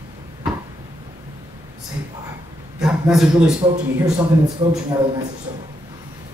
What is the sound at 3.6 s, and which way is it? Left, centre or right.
Speech, centre.